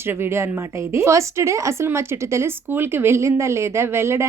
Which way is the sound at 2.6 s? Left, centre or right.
Right.